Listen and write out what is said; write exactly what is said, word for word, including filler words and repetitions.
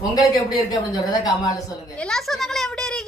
உங்களுக்கு எப்படி இருக்கு அப்படின்னு சொல்றத கமால சொல்லுங்க. எல்லா சொந்தங்களும் எப்படி?